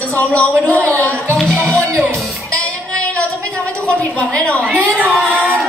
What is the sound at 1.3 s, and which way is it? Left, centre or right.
Music, centre.